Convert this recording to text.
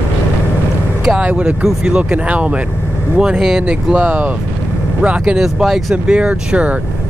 Guy with a goofy looking helmet, one-handed glove, rocking his bikes and beard shirt.